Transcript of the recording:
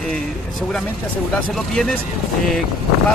Seguramente asegurarse los bienes.